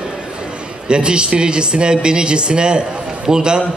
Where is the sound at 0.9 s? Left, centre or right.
Right.